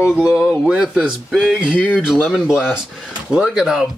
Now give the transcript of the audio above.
Glow with this big, huge lemon blast. Look at how